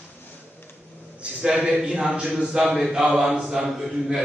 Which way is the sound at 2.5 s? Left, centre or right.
Centre.